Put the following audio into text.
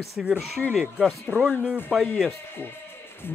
Совершили гастрольную поездку.